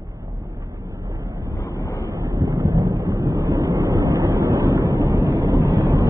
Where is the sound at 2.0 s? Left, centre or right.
Right.